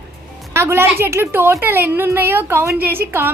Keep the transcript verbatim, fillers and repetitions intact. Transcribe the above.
ఆ గులాబీ చెట్లు టోటల్ ఎన్ని ఉన్నాయో కౌంట్ చేసి.